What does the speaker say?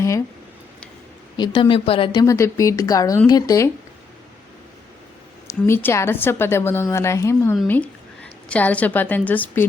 आहे. इथं मी परातीमध्ये पीठ गाळून घेते. मी 4च चपात्या बनवणार आहे, म्हणून मी 4 चपात्यांचंच पीठ.